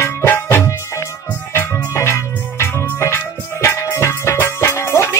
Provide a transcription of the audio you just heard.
ओ।